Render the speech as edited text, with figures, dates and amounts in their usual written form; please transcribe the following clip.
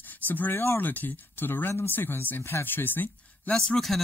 Superiority to the random sequence in path tracing. Let's look at